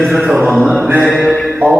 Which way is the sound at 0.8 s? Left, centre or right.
Right.